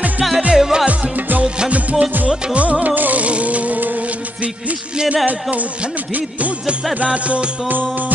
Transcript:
करे वासु गौधन पोसो तो, श्री कृष्ण गौधन भी तूज चरातो तो।